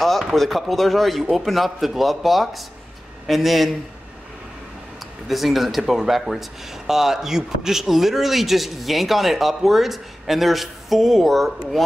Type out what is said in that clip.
Up where the cup holders are, you open up the glove box, and then if this thing doesn't tip over backwards, you just literally just yank on it upwards, and there's four,